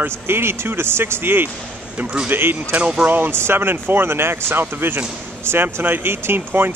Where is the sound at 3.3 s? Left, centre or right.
Right.